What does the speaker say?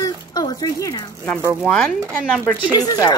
Oh, it's right here now. Number 1 and number 2 fell